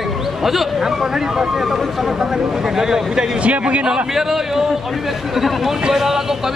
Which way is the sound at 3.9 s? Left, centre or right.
Centre.